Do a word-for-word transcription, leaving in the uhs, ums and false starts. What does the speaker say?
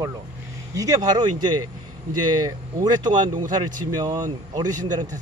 걸로. 이게 바로 이제 이제 오랫동안 농사를 지면 어르신들한테.